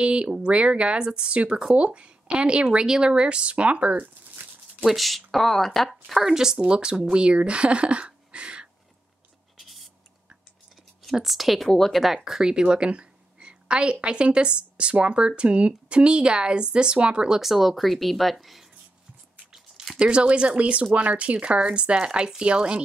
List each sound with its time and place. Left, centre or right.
0.0 s speech: right
4.4 s a sound: right
4.8 s speech: centre
6.2 s speech: centre
9.6 s writing: centre
11.2 s speech: centre
12.3 s a woman's voice: centre
17.4 s speech: centre
19.5 s a sound: centre
20.0 s speech: right